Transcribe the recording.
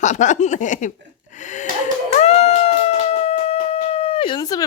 잘하네. 아, 연습을.